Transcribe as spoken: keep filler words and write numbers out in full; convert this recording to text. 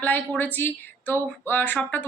Apply করেছি, তো সবটা।